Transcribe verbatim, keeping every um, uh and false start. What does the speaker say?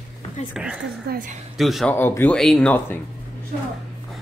Guys, guys, guys, guys. Dude, shut up. You ate nothing. Shut up.